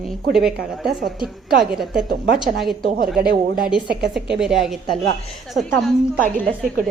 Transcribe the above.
ಕುಡಿಬೇಕಾಗತ್ತೆ. So ತಿಕ್ಕಾಗಿರುತ್ತೆ, ತುಂಬ ಚೆನ್ನಾಗಿತ್ತು. ಹೊರಗಡೆ ಓಡಾಡಿ ಸೆಕೆ ಸೆಕೆ ಬೇರೆ ಆಗಿತ್ತಲ್ವ, ಸೊ ತಂಪಾಗಿ ಲಸ್ಸಿ ಕುಡಿ.